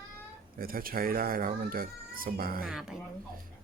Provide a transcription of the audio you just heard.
แต่ถ้าใช้ได้แล้วมันจะสบาย หนาไปมั้ง